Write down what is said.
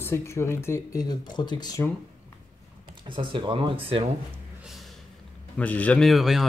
Sécurité et de protection. Ça, c'est vraiment excellent. Moi, j'ai jamais eu rien.